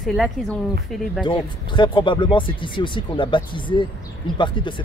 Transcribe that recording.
C'est là qu'ils ont fait les baptêmes. Donc très probablement c'est ici aussi qu'on a baptisé une partie de cette